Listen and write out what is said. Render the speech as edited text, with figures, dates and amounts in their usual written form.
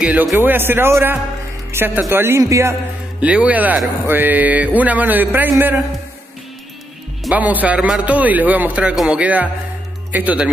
Que lo que voy a hacer ahora, ya está toda limpia, le voy a dar una mano de primer. Vamos a armar todo y les voy a mostrar cómo queda esto terminado.